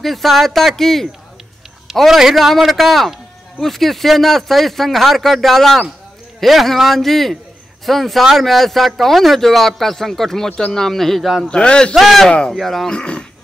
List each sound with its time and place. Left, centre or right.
0.0 s speech: centre
2.0 s a man's voice: centre
11.5 s a man's voice: left
11.9 s speech: centre
12.3 s a man's voice: left
12.5 s speech: centre
12.8 s a man's voice: left